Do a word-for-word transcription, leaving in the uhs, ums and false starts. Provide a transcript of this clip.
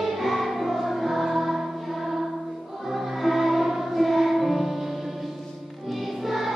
Megfogadja, ott áll József is.